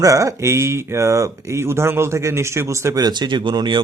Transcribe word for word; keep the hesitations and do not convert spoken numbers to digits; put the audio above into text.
আমরা এই এই উদাহরণগুলো থেকে নিশ্চয়ই বুঝতে পেরেছি যে গুণনীয়ক।